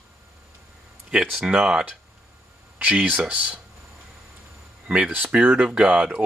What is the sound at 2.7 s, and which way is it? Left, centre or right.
Speech, right.